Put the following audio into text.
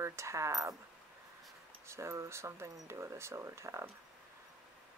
Tab. So something to do with a solar tab.